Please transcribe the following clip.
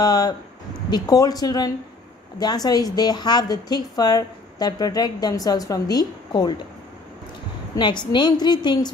The cold, children? The answer is they have the thick fur that protect themselves from the cold. Next, name three things.